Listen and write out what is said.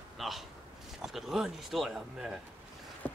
Nå, skal du høre en historie om?